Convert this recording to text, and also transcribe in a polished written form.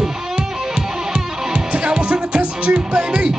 Take out what's in the test tube, baby.